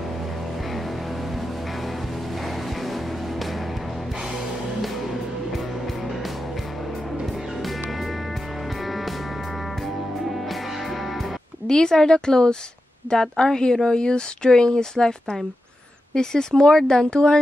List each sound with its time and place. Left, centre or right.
2.4 s music: centre
4.8 s music: centre
8.8 s music: centre
11.6 s speech: centre